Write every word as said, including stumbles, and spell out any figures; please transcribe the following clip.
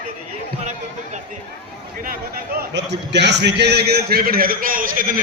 ಮತ್ತು gas leakage ಆಗಿದೆ ಅಂತ ಹೇಳ್ಬಿಟ್ಟು ಹೆದರ್ಕೊಳ್ಳೋ ಅವಶ್ಯಕತೆ.